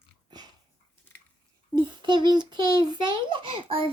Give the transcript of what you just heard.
Biz Sevil teyzeyle.